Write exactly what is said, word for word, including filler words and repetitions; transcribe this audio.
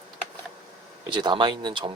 이제 남아있는 정보.